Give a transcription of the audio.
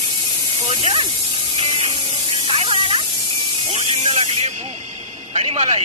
भोजन? काय म्हणाला? गुरुजींना लागली भूक आणि मला.